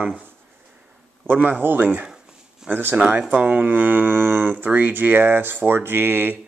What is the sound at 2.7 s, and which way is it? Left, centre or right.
Speech, right.